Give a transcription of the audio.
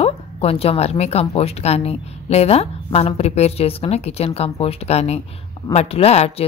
కొంచెం vermi compost కానీ లేదా మనం ప్రిపేర్ చేసుకున్న కిచెన్ కంపోస్ట్ కానీ మట్టిలో యాడ్.